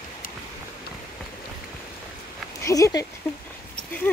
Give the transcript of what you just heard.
I did it.